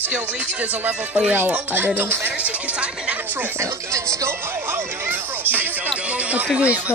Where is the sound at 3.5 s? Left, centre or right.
Right.